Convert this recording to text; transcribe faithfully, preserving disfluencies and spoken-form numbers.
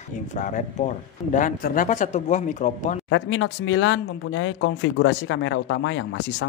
Infrared port, dan terdapat satu buah mikrofon. Redmi Note sembilan mempunyai konfigurasi kamera utama yang masih sama.